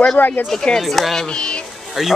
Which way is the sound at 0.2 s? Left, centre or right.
Left.